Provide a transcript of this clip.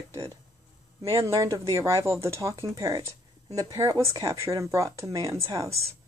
Man learned of the arrival of the talking parrot, and the parrot was captured and brought to Man's house.